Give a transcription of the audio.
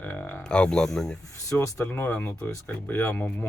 А обладнання? Все остальное, ну, то есть, как бы я мог.